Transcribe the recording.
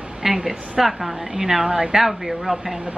and get stuck on it, you know, like that would be a real pain in the butt.